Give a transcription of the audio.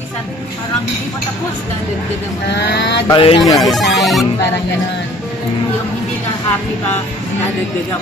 Parang hindi pa tapos, dadagdagan mo. Ah, Kaya niya eh. Design, parang gano'n. Yung hindi ka happy pa, dadagdagan.